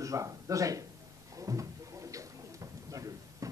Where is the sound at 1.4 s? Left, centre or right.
Right.